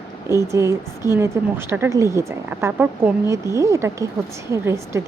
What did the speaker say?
এই যে স্কিনে যে মশলাটা লেগে যায়। আর তারপর কমিয়ে দিয়ে এটাকে হচ্ছে রেস্টে।